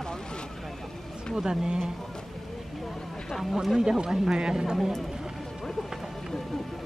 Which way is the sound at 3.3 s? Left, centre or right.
Centre.